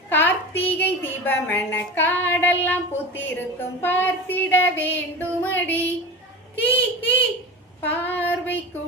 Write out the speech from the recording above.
கார்த்திகை தீபமென காடெல்லாம் பூத்திருக்கும் பார்த்திட வேண்டுமடி. Key key பார்வை.